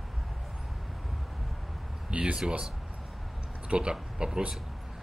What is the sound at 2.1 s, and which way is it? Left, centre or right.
A man's voice, right.